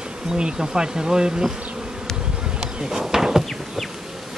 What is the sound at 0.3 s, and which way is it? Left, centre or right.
Speech, right.